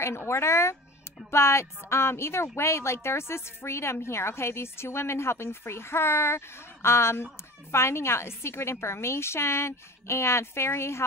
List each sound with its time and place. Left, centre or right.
0.3 s speech: left